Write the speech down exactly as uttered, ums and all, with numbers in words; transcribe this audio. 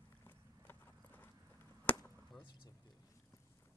Birth certificate.